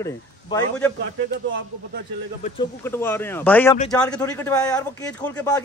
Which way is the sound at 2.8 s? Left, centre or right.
Centre.